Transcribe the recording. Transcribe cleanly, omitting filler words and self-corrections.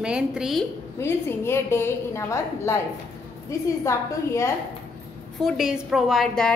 Main three meals in a day in our life. This is up to here. Food is provided.